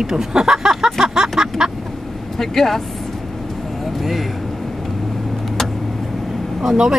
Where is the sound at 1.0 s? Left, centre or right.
Centre.